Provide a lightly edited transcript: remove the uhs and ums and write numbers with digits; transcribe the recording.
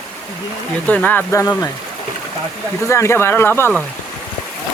येतोय ना, आत जाणार नाही. तिथं आणखी बाहेर लाभ आला.